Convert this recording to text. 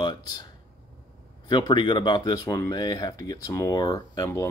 But I feel pretty good about this one. May have to get some more